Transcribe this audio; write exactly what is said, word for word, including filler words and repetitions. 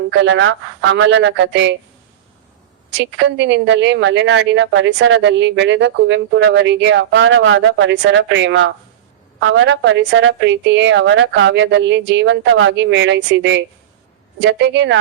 ಸಂಕಲನ, ಅಮಲನ ಕತೆ. ಚಿಕ್ಕಂದಿನಿಂದಲೇ ಮಲೆನಾಡಿನ ಪರಿಸರದಲ್ಲಿ ಬೆಳೆದ ಕುವೆಂಪುರವರಿಗೆ ಅಪಾರವಾದ ಪರಿಸರ ಪ್ರೇಮ. ಅವರ ಪರಿಸರ ಪ್ರೀತಿಯೇ ಅವರ ಕಾವ್ಯದಲ್ಲಿ ಜೀವಂತವಾಗಿ ಮೇಳೈಸಿದೆ. ಜತೆಗೆ.